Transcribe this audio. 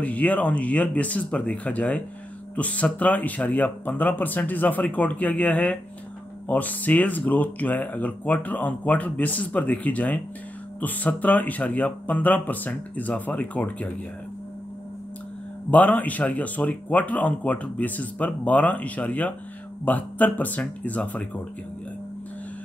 Year on year basis पर देखा जाए तो 17.15% इजाफा रिकॉर्ड किया गया है और सेल्स ग्रोथ जो है, अगर quarter on quarter basis पर देखी जाए तो 17.15% इजाफा रिकॉर्ड किया गया है। 12 इशारिया, sorry, quarter on quarter basis पर 12.72% इजाफा रिकॉर्ड किया गया है।